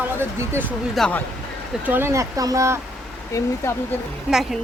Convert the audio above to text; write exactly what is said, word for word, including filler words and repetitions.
আমাদের দিতে সুবিধা হয়। তো চলেন একটা আমরা এমনিতে আপনাদের দেখেন।